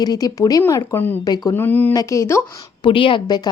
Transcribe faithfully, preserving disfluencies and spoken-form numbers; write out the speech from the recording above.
ಈ ರೀತಿ ಪುಡಿ ಮಾಡ್ಕೊಳ್ಬೇಕು, ನುಣ್ಣಕ್ಕೆ ಇದು ಪುಡಿ ಆಗಬೇಕಾ.